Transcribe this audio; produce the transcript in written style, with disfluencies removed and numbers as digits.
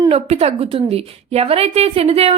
నొప్పి తగ్గుతుంది. ఎవరైతే శనిదేవుని